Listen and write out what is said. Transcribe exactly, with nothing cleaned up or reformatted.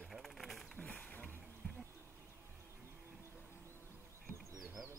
Do you have any? Do you have any?